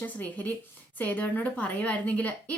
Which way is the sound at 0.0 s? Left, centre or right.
Left.